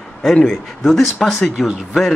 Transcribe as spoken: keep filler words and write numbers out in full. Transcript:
Anyway, though this passage was very